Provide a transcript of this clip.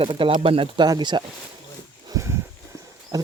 Kalaban ato ta gisa. Ato.